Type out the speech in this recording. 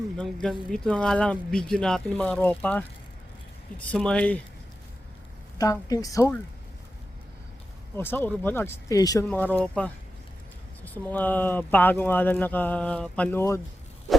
Hanggang dito na nga lang ang video natin, mga ropa. Dito sa may Dunking Seoul o sa Urban Art Station, mga ropa. So sa mga bago nga lang nakapanood.